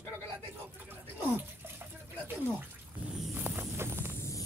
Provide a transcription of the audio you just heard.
Creo que la tengo, creo que la tengo. Creo que la tengo.